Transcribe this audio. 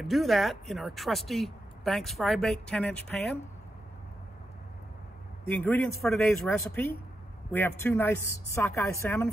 Do that in our trusty Banks Frybake 10-inch pan. The ingredients for today's recipe, we have two nice sockeye salmon